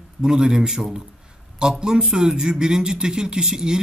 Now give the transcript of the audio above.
Bunu da elemiş olduk. Aklım sözcüğü birinci tekil kişi iyelik.